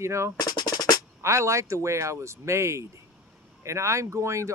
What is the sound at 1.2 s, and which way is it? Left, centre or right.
Speech, right.